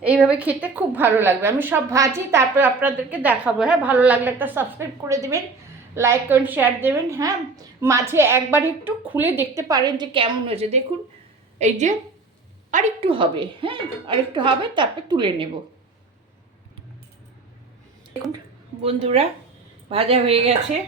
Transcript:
এইভাবে খেতে খুব ভালো লাগবে। আমি সব ভাজি, তারপর আপনাদেরকে দেখাবো। হ্যাঁ, ভালো লাগলে একটা সাবস্ক্রাইব করে দেবেন, লাইক করেন, শেয়ার দেবেন। হ্যাঁ, মাঝে একবার একটু খুলে দেখতে পারেন যে কেমন হয়েছে। দেখুন, এই যে আর একটু হবে, হ্যাঁ আর একটু হবে, তারপর তুলে নেব। দেখুন বন্ধুরা, ভাজা হয়ে গেছে।